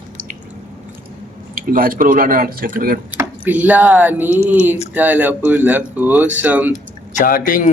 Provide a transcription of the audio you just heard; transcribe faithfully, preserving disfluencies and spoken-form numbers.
గాజుపురం అంట శంకర్ గారు. పిల్ల నీ తలపుల కోసం. చాటింగ్.